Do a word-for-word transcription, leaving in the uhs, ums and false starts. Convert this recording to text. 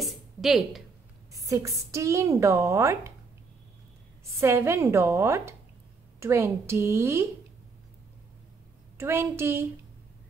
Date sixteen dot seven dot twenty twenty.